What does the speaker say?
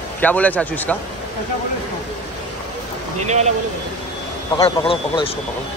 क्या बोला चाचू इसका? देने वाला बोलो। पकड़ो पकड़ो पकड़ो इसको पकड़ो।